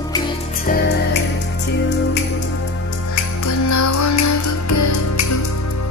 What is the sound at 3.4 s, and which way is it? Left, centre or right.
Music, left.